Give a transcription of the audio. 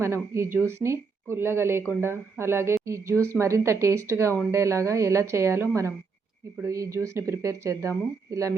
మనం ఈ జ్యూస్ని పుల్లగా లేకుండా అలాగే ఈ జ్యూస్ మరింత టేస్ట్గా ఉండేలాగా ఎలా చేయాలో మనం ఇప్పుడు ఈ జ్యూస్ని ప్రిపేర్ చేద్దాము. ఇలా.